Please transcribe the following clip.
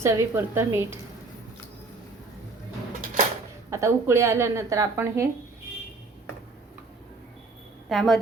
चवीपुरतं मीठ. आता उकळी आल्यानंतर आपण हे त्यामध्ये.